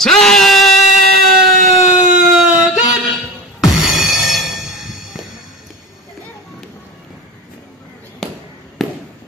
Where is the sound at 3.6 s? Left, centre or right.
Centre.